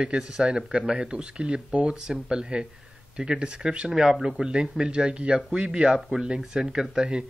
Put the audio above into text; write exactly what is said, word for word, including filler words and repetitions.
कैसे sign up करना है, तो उसके लिए बहुत सिंपल है, ठीक है। डिस्क्रिप्शन में आप लोग को लिंक मिल जाएगी या कोई भी आपको लिंक सेंड करता है।